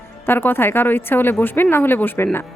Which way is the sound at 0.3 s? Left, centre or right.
Left.